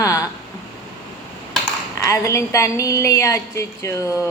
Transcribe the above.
அதுலேயும் தண்ணி இல்லையா? அச்சோ.